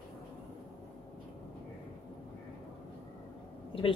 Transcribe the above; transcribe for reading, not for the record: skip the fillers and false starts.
It will